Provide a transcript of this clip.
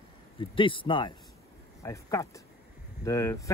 With this knife, I've cut the